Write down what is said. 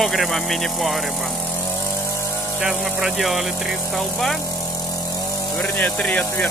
Погребом, мини-погребом. Сейчас мы проделали три столба, вернее, три отверстия.